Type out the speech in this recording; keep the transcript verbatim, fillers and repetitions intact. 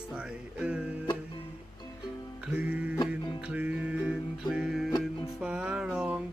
ใสเอ่ย คลื่นคลื่นคลื่นฟ้าร้อง